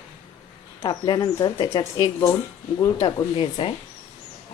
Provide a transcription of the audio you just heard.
तापल्यानंतर त्याच्यात एक बाऊल गूळ टाकून घ्यायचा आहे.